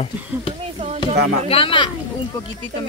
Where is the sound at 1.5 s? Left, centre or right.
Left.